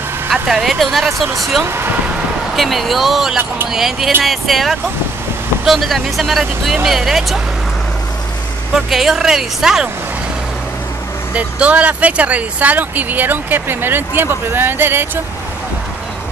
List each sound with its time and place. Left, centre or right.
0.3 s speech: centre
1.6 s speech: right
2.5 s speech: centre
8.7 s speech: centre
11.3 s speech: centre